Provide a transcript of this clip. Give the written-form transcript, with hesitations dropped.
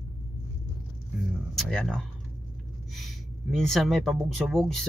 Ayan oh. Minsan may pabugso-bugso.